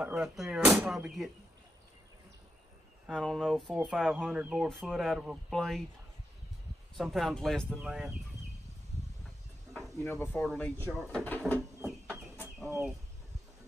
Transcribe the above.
Right there, I'll probably get, I don't know, 400 or 500 board foot out of a blade. Sometimes less than that. You know, before it'll need sharpening. Oh.